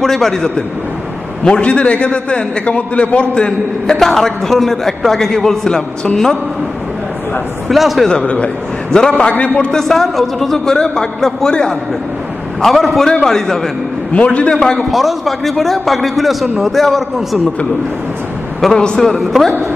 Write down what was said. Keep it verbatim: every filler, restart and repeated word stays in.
পরে বাড়ি যেতেন, মসজিদে রেখে দিতেন, একামত দিলে পড়তেন। এটা আরেক ধরনের, একটু আগে কি বলছিলাম, সুন্নত প্লাস হয়ে যাবে রে ভাই। যারা পাগড়ি পড়তে চান অজু টজু করে পাগড়িটা পরে আসবেন, আবার পরে বাড়ি যাবেন। মসজিদে ফরজ পাগড়ি পরে পাগড়ি খুলে সুন্নত, আবার কোন সুন্নত হলো? কথা বুঝতে পারেন? তবে।